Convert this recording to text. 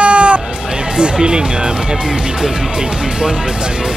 I have two feelings. I'm happy because we take 3 points, but I'm